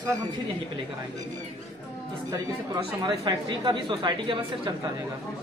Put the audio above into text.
हम फिर यहीं पे लेकर आएंगे। इस तरीके से प्रोसेस हमारा फैक्ट्री का भी, सोसाइटी का बस सिर्फ चलता रहेगा।